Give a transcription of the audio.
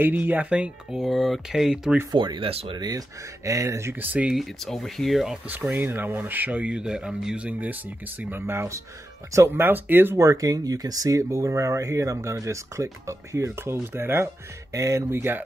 I think, or K340, that's what it is. And as you can see, it's over here off the screen, and I want to show you that I'm using this, and you can see my mouse. So mouse is working. You can see it moving around right here, and I'm gonna just click up here to close that out. And we got